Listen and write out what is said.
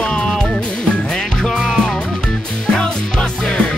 Phone and call Ghostbusters!